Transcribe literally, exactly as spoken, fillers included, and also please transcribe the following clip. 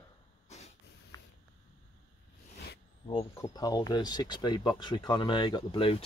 All the cup holders, six-speed Boxer economy, got the Bluetooth.